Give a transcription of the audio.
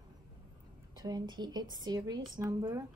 28 series number.